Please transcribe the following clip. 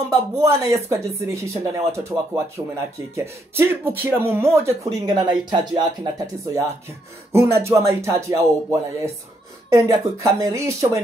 Bwana Yesu kajidhihirishe ndani ya watoto wako wa kiume na kike. Jibu kila mmoja kulingana na hitaji yake na tatizo yake. Unajua mahitaji yao Bwana Yesu. Ende kukamilisha.